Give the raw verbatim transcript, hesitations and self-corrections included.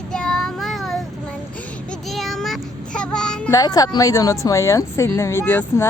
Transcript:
Videomu unutmayın. Videoma tabağına Like atmayı da unutmayın Selin'in videosuna.